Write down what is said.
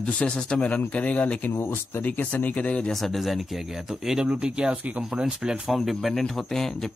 दूसरे सिस्टम में रन करेगा, लेकिन वो उस तरीके से नहीं करेगा जैसा डिजाइन किया गया। तो AWT क्या है, उसकी components platform dependent होते हैं, जब।